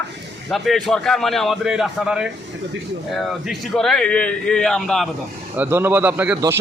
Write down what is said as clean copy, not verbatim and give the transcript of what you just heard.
যাতে এই সরকার মানে আমাদের এই রাস্তাটারে দৃষ্টি করে, এই আমরা আবেদন। ধন্যবাদ আপনাকে। দর্শক।